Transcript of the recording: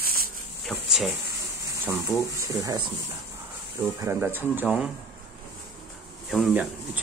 벽체 전부 칠을 하였습니다. 그리고 베란다 천정, 벽면.